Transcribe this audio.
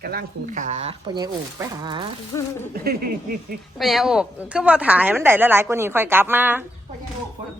กำลังขูดขาพ่อใหญ่โอกไปหา ไปเนี่ยโอกคือบ่ถ่ายมันได้หลายๆกว่านี้ค่อยกลับมา พ่อใหญ่โอก